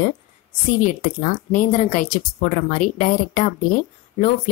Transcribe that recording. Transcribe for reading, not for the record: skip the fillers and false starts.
சீவி எடுத்துக்கலாம். நேந்திரங்காய் சிப்ஸ் போடுற மாதிரி டைரெக்டாக அப்படியே லோ.